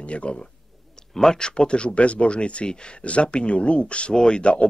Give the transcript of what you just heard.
Njegov. Mač potežu bezbožnici, zapinju luk svoj da.